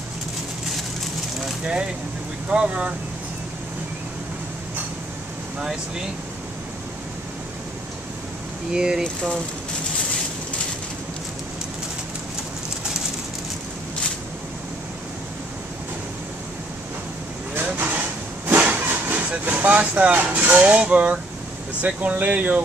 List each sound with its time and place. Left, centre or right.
2.5 s speech: centre
5.6 s speech: centre
8.7 s speech: centre
9.0 s speech: centre
17.6 s vehicle: right
21.8 s speech: right